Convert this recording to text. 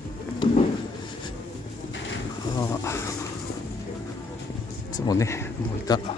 いつもね、こういった。